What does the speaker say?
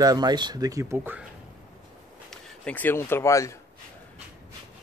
Mais daqui a pouco. Tem que ser um trabalho.